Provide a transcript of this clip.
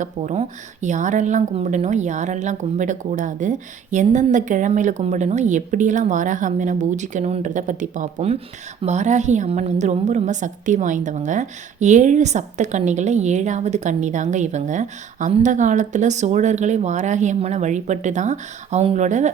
போகிறோம். யாரெல்லாம் கும்பிடணும், யாரெல்லாம் கும்பிடக்கூடாது, எந்தெந்த கிழமையில் கும்பிடணும், எப்படியெல்லாம் வாராகி அம்மனை பூஜிக்கணுன்றதை பற்றி பார்ப்போம். வாராகி அம்மன் வந்து ரொம்ப ரொம்ப சக்தி வாய்ந்தவங்க. 7 சப்த கன்னிகளில் 7வது கன்னி தாங்க இவங்க. அந்த காலத்தில் சோழர்களே வாராகி அம்மனை வழிபட்டு தான் அவங்களோட